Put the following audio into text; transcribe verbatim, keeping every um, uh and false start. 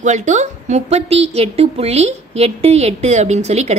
Equal to முப்பத்தி எட்டு புள்ளி எட்டு எட்டு அப்படின்னு சொல்லி கிடை.